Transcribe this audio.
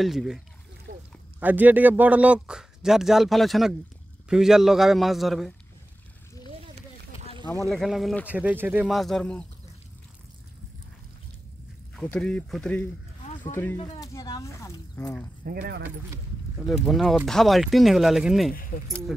ଯିବେ। ଆର୍ ଯିଏ ଟିକେ ବଡ଼ ଲୋକ୍, ଯାର୍ ଜାଲ୍ ଫାଲ୍ ଅଛେ ନା, ଫ୍ୟୁଜାଲ୍ ଲଗାବେ, ମାଛ୍ ଧରବେ। ଆମର୍ ଲେଖେନ୍ ଲୋକ୍ ଛେଦେଇ ଛେଦେଇ ମାଛ୍ ଧରମୁ। କୁତରି ଫୁତରି ଫୁତରି। ହଁ। ବୋଲେ ବନା ଅଧା ବାଲ୍ଟି ହେଇଗଲା ଲେକିନ୍ ନି।